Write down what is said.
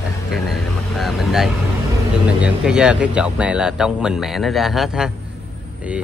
Cái này là mặt bên đây. Nhưng là những cái chột này là trong mình mẹ nó ra hết ha. Thì.